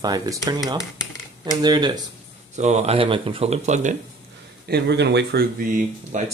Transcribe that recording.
5 is turning off, and there it is. So I have my controller plugged in, and we're going to wait for the lights.